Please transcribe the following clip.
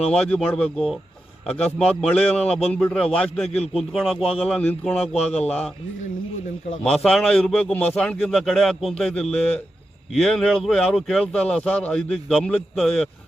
ನಮಾಜಿ ಮಾಡಬೇಕು. ಅಕಸ್ಮಾತ್ ಮಳೆ ಏನಾರ ಬಂದ್ಬಿಟ್ರೆ ವಾಸನೆಗೆ ಇಲ್ಲಿ ಕುಂತ್ಕೊಳಕ್ಕೂ ಆಗಲ್ಲ, ನಿಂತ್ಕೊಳಕ್ಕೂ ಆಗಲ್ಲ. ಮಸಾಣ ಇರಬೇಕು, ಮಸಾಣಕ್ಕಿಂತ ಕಡೆ ಹಾಕಿ ಕುಂತೈತಿ ಇಲ್ಲಿ. ಏನು ಹೇಳಿದ್ರು ಯಾರು ಕೇಳ್ತಾ ಇಲ್ಲ ಸರ್. ಇದಕ್ಕೆ ಗಮನಕ್ಕೆ.